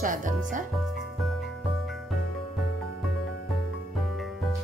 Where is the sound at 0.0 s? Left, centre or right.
Right.